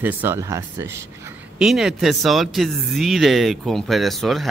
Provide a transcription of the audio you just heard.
اتصال هستش. این اتصال که زیر کمپرسور.